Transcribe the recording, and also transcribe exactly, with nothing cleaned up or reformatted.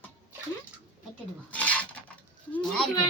ம்? வெட்டிடுவோம். உங்களுக்கு.